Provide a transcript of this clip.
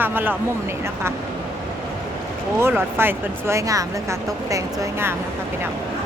มาเลาะมุมนี้นะคะ โอ้หลอดไฟเป็นสวยงามเลยค่ะ ตกแต่งสวยงามนะคะพี่น้อง.